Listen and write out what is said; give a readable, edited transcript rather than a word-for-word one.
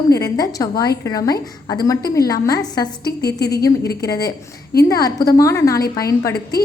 நிறைந்த செவ்வாய்க்கிழமை. அது மட்டும் இல்லாமல் சஷ்டி திதியும் இருக்கிறது. இந்த அற்புதமான நாளை பயன்படுத்தி.